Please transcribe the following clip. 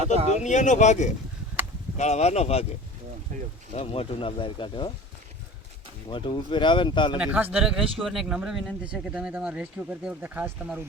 આ તો દુનિયાનો ભાગે, કાળવાનો ભાગે. હા, મોઢું ના બહાર કાઢે હો. મોઢું ઉપર આવે ને તાર. અને ખાસ દરેક રેસ્ક્યુઅરને એક નમ્ર વિનંતી છે કે તમે તમારું રેસ્ક્યુ કરતી વખતે ખાસ તમારું